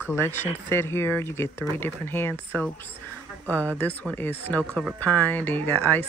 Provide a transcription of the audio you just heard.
Collection set here. You get 3 different hand soaps. This one is snow covered pine. Then you got ice.